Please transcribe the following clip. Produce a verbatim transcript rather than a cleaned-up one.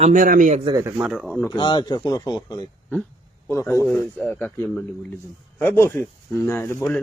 আমি আর আমি এক জায়গায় থাকবো, আর অন্য কেউ না। আচ্ছা, কোনো সমস্যা নেই। হুম? কোনো সমস্যা নেই। ওই, কাকি এমনি বললি। হ্যাঁ, বলছি। না, এটা বললে।